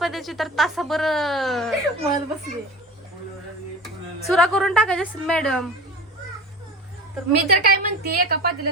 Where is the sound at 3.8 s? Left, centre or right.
Centre.